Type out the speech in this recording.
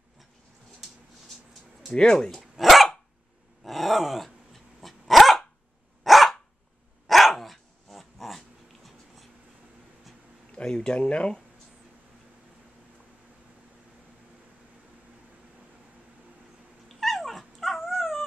Really? Are you done now?